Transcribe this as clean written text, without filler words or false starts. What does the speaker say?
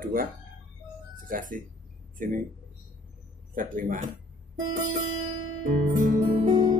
2 dikasih sini fret 5.